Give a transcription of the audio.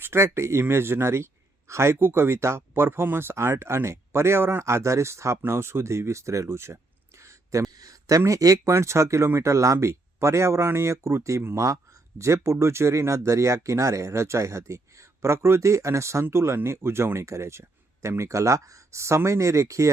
Abstract imaginary, haiku કવિતા, performance art અને પર્યાવરણ આધારિત સ્થાપનાઓ સુધી વિસ્તરેલું છે. તેમની 1.6 કિલોમીટર લાંબી પર્યાવરણીય કૃતિ મા, જે પુડુચેરીના દરિયા કિનારે રચાઈ હતી, પ્રકૃતિ અને સંતુલનની ઉજવણી કરે છે. તેમની કલા સમયની રેખીય.